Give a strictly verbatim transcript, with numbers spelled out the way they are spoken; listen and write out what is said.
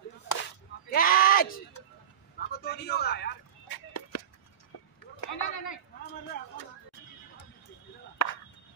Catch. तो नहीं होगा यार। नहीं नहीं नहीं।